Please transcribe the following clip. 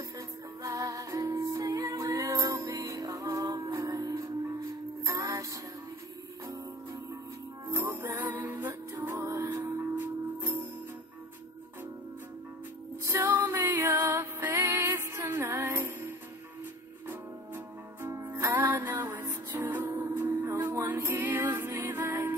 If it's a lie, say it will be alright. I shall believe. Open the door. Show me your face tonight. I know it's true. No one heals me like